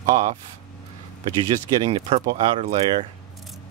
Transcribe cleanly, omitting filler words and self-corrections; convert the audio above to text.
Off, but you're just getting the purple outer layer.